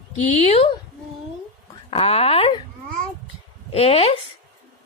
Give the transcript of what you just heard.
Q R S.